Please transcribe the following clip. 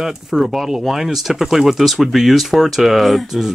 That for a bottle of wine is typically what this would be used for, to